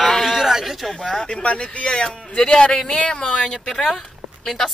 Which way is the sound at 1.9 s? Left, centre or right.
Left.